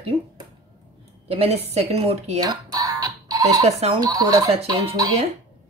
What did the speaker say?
जब मैंने second mode किया तो इसका साउंड थोड़ा सा चेंज हो गया।